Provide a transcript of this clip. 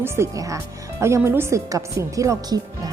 รู้สึกไงคะเรายังไม่รู้สึกกับสิ่งที่เราคิดนะคะ